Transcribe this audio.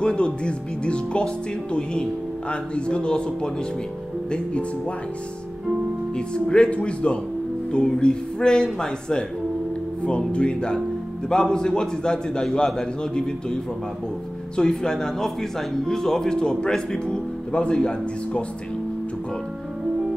Going to be disgusting to him, and he's going to also punish me. Then it's wise, it's great wisdom to refrain myself from doing that. The Bible says, what is that thing that you have that is not given to you from above? So if you are in an office and you use your office to oppress people, the Bible says you are disgusting to God.